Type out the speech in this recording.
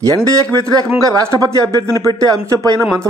ఎన్డీఏకి వ్యతిరేకంగా రాష్ట్రపతి అభ్యర్థిని పెట్టే అంశంపైన మంత్రం.